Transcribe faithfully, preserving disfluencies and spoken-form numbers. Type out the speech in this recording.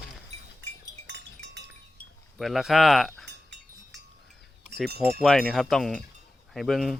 เปิดราคา สิบหก ไว้นี่ครับ ต้องให้เบิ่ง